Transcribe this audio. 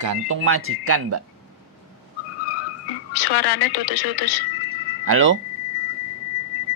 Gantung majikan, Mbak. Suaranya putus-putus. Halo?